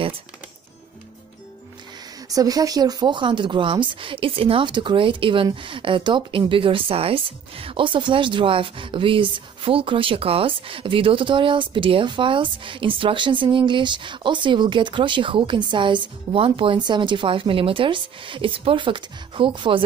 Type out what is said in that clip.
So we have here 400 grams. It's enough to create even a top in bigger size. Also flash drive with full crochet course, video tutorials, PDF files, instructions in English. Also you will get crochet hook in size 1.75 millimeters. It's perfect hook for